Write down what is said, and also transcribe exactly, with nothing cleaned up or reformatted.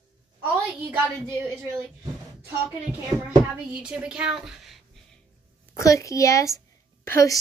All you gotta do is really talk in a camera, have a YouTube account, click yes, post.